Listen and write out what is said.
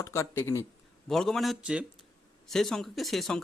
Shortcut technique. বর্গ মানে হচ্ছে সেই সংখ্যাকে সেই সংখ্যা।